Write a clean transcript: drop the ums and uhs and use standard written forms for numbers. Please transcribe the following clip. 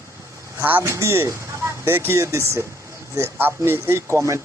হাত দিয়ে দেখিয়ে দিচ্ছে যে আপনি এই কমেন্ট।